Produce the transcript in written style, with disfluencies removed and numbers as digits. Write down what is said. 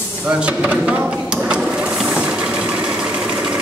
Дальше.